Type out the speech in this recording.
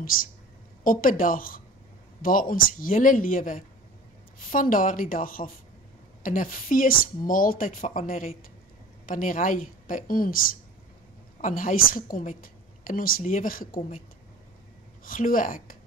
Op 'n dag waar ons hele lewe van daardie dag af in 'n feesmaaltyd verander het, wanneer hy by ons aan huis gekom het, in ons lewe gekom het, glo ek.